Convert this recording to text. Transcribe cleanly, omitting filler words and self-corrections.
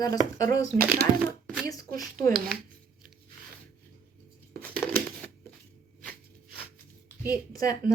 Зараз розмішаємо і скуштуємо. І це